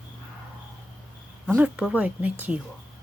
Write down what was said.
Вони впливають на тіло.